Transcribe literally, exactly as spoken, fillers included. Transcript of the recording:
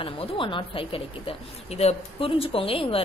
பண்ணும்போது one not five கிடைக்குது. இதை புரிஞ்சுக்கோங்க. எங்க.